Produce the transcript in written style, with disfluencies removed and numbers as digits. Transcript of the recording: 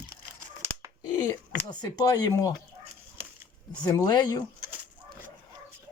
І засипаємо землею.